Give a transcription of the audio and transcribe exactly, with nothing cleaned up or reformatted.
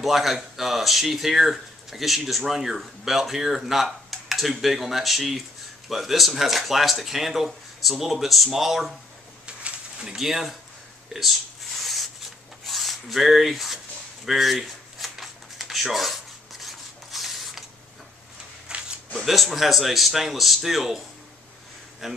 Black uh, sheath here. I guess you just run your belt here. Not too big on that sheath, but this one has a plastic handle. It's a little bit smaller, and again, it's very, very sharp. But this one has a stainless steel, and